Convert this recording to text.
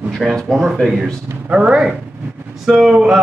Some Transformer figures. All right. So